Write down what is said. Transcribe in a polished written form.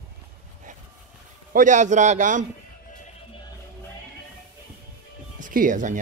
Hogy állsz, drágám? Ez ki ez a?